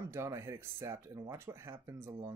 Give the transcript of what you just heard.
I'm done, I hit accept, and watch what happens along.